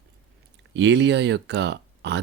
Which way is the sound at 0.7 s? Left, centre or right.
Right.